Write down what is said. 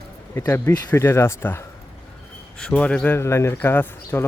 এটা 20 ফিটের রাস্তা, সুয়ারেজের লাইনের কাজ চলো।